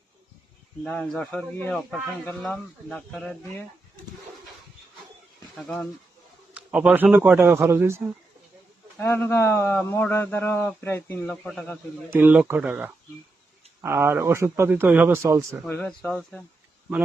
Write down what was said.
যশোর গিয়ে অপারেশন করলাম ডাক্তারের দিয়ে। এখন অপারেশনে কয় টাকা খরচ হয়েছে? এখন মোট ধরো প্রায় 3 লক্ষ টাকা চলবে। 3 লক্ষ টাকা। আর ওষুধপাতি তো ওইভাবে চলছে? ওইভাবে চলছে। মানে।